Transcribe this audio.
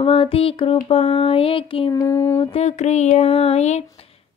భవతి కృపాయ కిమూత క్రియాయ.